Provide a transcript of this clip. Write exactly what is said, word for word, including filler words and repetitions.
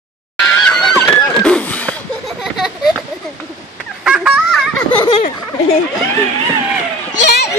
Yeah.